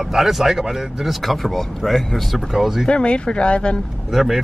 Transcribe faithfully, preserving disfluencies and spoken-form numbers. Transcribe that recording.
I just like them. They're just comfortable, right? They're super cozy. They're made for driving. They're made.